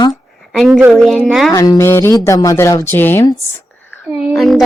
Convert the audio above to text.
And Joanna and Mary the mother of James and